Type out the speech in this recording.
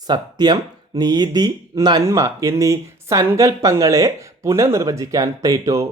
സത്യം, നീതി, നന്മ എന്നീ സങ്കല്പങ്ങളെ പുനർനിർവചിക്കാൻ പ്ലേറ്റോ.